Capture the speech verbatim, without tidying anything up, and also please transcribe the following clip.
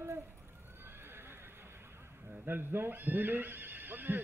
Un alezan brûlé.